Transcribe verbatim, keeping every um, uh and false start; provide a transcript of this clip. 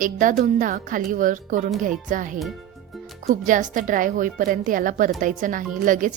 एकदा दोनदा खाली वर करून घ्यायचं आहे. खूप जास्त ड्राय होईपर्यंत याला परतायचं नाही, लगेच.